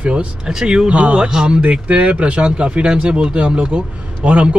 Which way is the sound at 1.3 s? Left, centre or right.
Centre.